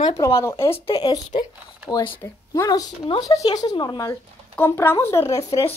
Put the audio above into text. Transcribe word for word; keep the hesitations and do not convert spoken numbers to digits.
No he probado este, este o este. Bueno, no sé si ese es normal. Compramos de refresco.